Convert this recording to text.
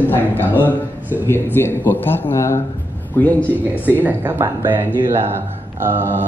Thành cảm ơn sự hiện diện của các quý anh chị nghệ sĩ này, các bạn bè như là.